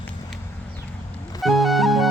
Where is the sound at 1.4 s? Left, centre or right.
Centre.